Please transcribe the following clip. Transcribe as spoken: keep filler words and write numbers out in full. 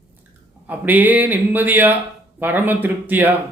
அப்படியே நிம்மதியாக, பரம திருப்தியாக.